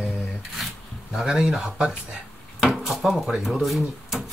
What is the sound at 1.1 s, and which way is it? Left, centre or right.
Speech, centre.